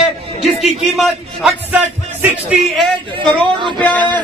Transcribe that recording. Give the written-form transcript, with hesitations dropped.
जिसकी कीमत 68 करोड़ रुपया है।